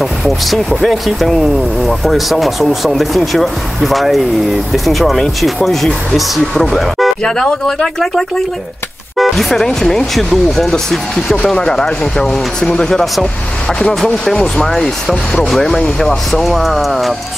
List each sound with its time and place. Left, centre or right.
0.0 s speech: centre
13.7 s speech: centre
14.2 s speech: centre